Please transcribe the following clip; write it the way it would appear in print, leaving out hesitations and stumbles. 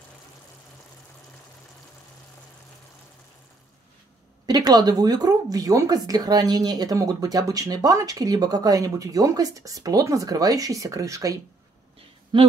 Перекладываю икру в емкость для хранения. Это могут быть обычные баночки, либо какая-нибудь емкость с плотно закрывающейся крышкой. Ну и